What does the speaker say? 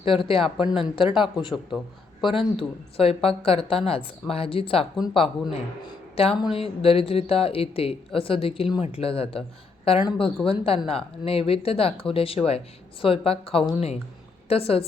तर ते आपण नंतर टाकू शकतो. परंतु स्वयंपाक करतानाच भाजी चाखून पाहू नये, त्यामुळे दरिद्रता येते असं देखील म्हटलं जातं. कारण भगवंतांना नैवेद्य दाखवल्याशिवाय स्वयंपाक खाऊ नये. तसंच.